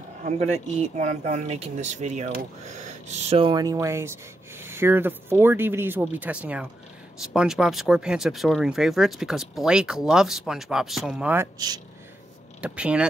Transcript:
I'm gonna eat when I'm done making this video. So anyways, here are the 4 DVDs we'll be testing out. SpongeBob SquarePants Absorbing Favorites, because Blake loves SpongeBob so much. The Peanut